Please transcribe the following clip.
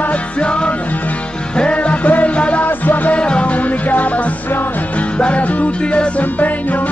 Azione. Era quella la sua vera unica passione, dare a tutti del suo impegno.